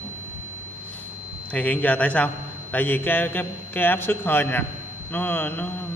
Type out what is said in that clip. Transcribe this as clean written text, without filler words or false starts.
Thì hiện giờ tại sao? Tại vì cái áp suất hơi nè nó.